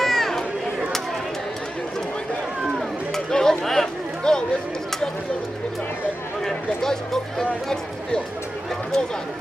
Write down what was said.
No, let's get you off the field and move it on, okay? Yeah, guys, go exit the field. Get the balls on.